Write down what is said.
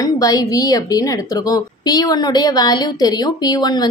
By we அப்படின்னு எடுத்திருக்கோம். P1 உடைய வேல்யூ தெரியும். P1.